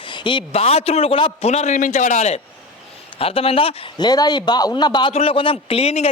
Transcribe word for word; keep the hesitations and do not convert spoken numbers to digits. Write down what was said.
ఈ బాత్రూమ్లు కూడా పునర్నిర్మించబడాలి, అర్థమైందా? లేదా ఈ బా ఉన్న బాత్రూంలో కొంచెం క్లీనింగ్.